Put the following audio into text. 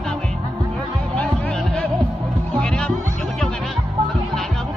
ไป ประมาณ2 เดือนนะครับโอเคนะครับ เดี๋ยวมาเที่ยวกันฮะสนุกสนานครับ